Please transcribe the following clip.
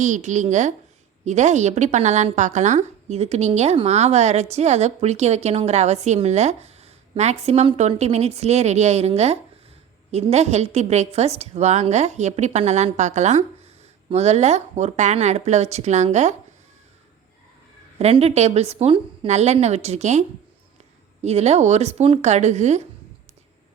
இட்லிங்க. இதை எப்படி பண்ணலான்னு பார்க்கலாம். இதுக்கு நீங்கள் மாவை அரைச்சி அதை புளிக்க வைக்கணுங்கிற அவசியம் இல்லை. மேக்ஸிமம் 20 மினிட்ஸ்லேயே ரெடி ஆயிருங்க இந்த ஹெல்த்தி பிரேக்ஃபாஸ்ட். வாங்க எப்படி பண்ணலான்னு பார்க்கலாம். முதல்ல ஒரு பேன் அடுப்பில் வச்சுக்கலாங்க. 2 டேபிள் ஸ்பூன் நல்லெண்ணெய் விட்டுருக்கேன். இதில் 1 ஸ்பூன் கடுகு.